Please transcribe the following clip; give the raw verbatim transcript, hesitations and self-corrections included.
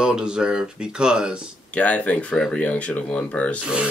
Well deserved because... Yeah, I think Forever Young should have won personally.